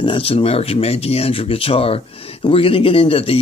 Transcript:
And that's an American-made DeAndrew guitar. And we're going to get into the